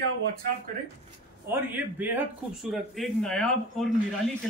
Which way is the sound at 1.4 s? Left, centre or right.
Centre.